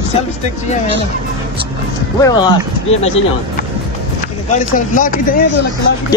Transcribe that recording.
Self stick चाहिए है ना? वो हाँ, ये मैं चाहिए। गाड़ी सेल्फ ला के दे तो ला के।